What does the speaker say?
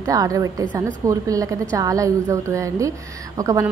Order పెట్టేశాను. School పిల్లలకైతే చాలా యూజ్ అవుతాయండి. ఒక మనం.